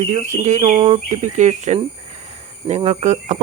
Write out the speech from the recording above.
വീഡിയോസിന്റെ notification നിങ്ങൾക്ക്.